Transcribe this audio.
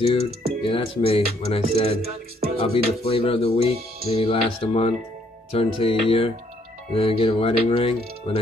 Dude, yeah, that's me when I said I'll be the flavor of the week, maybe last a month, turn to a year, and then get a wedding ring. When I